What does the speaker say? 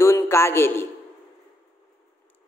का गेली?